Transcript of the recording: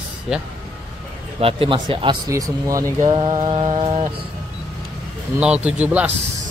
Ya. Berarti masih asli semua nih guys. 017.